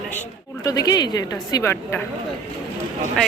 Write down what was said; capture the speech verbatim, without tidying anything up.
উল্টো দিকে এই যে এটা সিবারটা। আর।